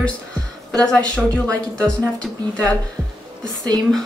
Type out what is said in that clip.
But as I showed you, like, it doesn't have to be that the same.